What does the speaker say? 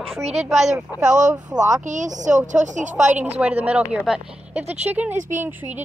Treated by their fellow flockies, so Toasty's fighting his way to the middle here, but if the chicken is being treated